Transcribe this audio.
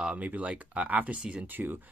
maybe like after season 2.